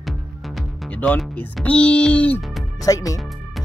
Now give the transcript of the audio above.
You done is B. Sight me.